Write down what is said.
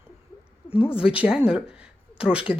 Ну, звичайно, трошки.